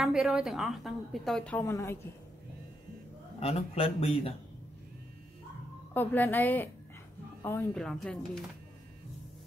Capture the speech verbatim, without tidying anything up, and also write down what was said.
ប្រាំភាគរយទាំងអស់តាំងពីតូចធំអាហ្នឹងអីគេ? អានោះ plan B តា។ អូ plan A អូខ្ញុំច្រឡំ plan B។